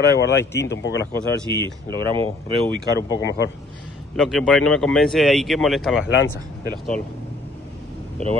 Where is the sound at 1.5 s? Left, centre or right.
Centre.